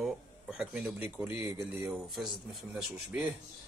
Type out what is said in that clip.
وحاكمينه ب les colliers، قال لي فاسد ما فهمناش واش بيه.